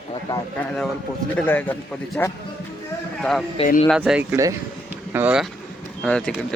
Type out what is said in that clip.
आता कारखान्याजवळ पोचलेलो आहे गणपतीच्या. आता पेनलाच आहे इकडे. हे बघा, आता तिकडे.